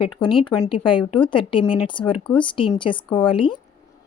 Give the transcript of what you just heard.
పెట్టుకుని 25 to 30 minutes వరకు steam చేసుకోవాలి.